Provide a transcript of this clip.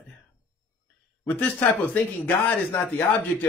With this type of thinking, God is not the object